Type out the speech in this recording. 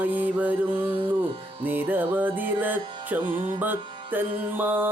വരുന്നു നിരവധി ലക്ഷം ഭക്തന്മാർ.